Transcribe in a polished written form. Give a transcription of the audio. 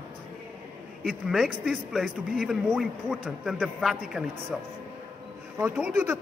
It makes this place to be even more important than the Vatican itself. Now, I told you that